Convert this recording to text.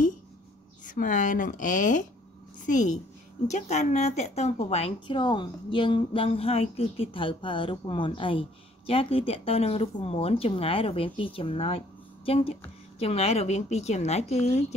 ស្មើនឹង AC។ អញ្ចឹងកាលណាតកតងប្រវែងជ្រុងយើងដឹងហើយគឺគេត្រូវប្រើរូបមន្តអីចាគឺតកតងនឹងរូបមន្តចម្ងាយរវាងពីរចំណុច។អញ្ចឹងចម្ងាយរវាងពីរចំណុចគឺ